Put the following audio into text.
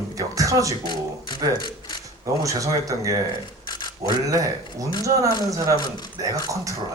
이렇게 막 틀어지고. 근데 너무 죄송했던 게 원래 운전하는 사람은 내가 컨트롤.